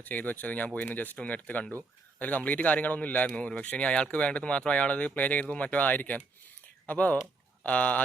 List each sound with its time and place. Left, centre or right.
0.0 s a man's voice: left